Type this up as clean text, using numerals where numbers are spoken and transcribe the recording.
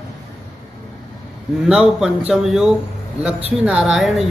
नव पंचम योग, लक्ष्मी नारायण।